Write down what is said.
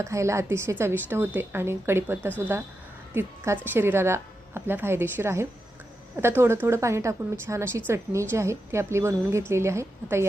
खायला अतिशय चविष्ट होते आणि कढीपत्तासुद्धा तितकाच शरीराला आपल्या फायदेशीर आहे. आता थोडं थोडं पाणी टाकून मी छान अशी चटणी जी आहे ती आपली बनवून घेतलेली आहे. आता.